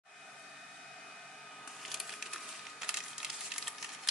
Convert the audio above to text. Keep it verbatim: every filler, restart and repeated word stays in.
(no speech)